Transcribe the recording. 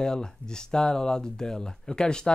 Dela, de estar ao lado dela. Eu quero estar